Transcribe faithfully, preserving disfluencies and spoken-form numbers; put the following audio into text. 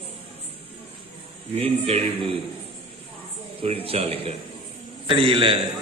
மீன் கழிவு தொழிற்சாலைகள். அடியில்.